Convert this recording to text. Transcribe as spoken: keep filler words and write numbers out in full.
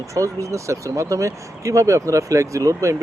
সহজ বিজনেস অ্যাপসের মাধ্যমে কিভাবে আপনারা ফ্লেক্সি লোড বা।